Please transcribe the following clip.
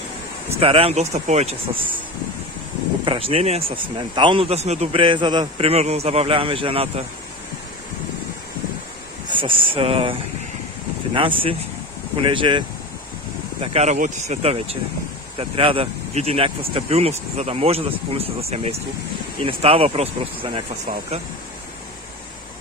Стараем доста повече с упражнения, с ментално да сме добре, за да, примерно, забавляваме жената, с финанси, понеже така работи света вече. Тя трябва да види някаква стабилност, за да може да си помисли за семейство. И не става въпрос просто за някаква свалка.